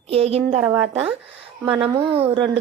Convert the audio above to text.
వేగిన తర్వాత మనము 2